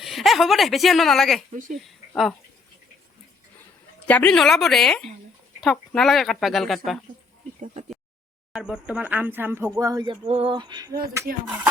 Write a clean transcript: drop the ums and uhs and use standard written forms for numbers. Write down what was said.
এই হ'ব দে, বেছি আনিব নালাগে। অঁ, জাবৰি নলাব দে, থক, নালাগে কাটবা, গাল কাটবা। বৰ্তমান আম চাম ভগোৱা হৈ যাব।